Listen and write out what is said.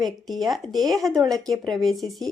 ವ್ಯಕ್ತಿಯ ದೇಹದೊಳಕ್ಕೆ ಪ್ರವೇಶಿಸಿ.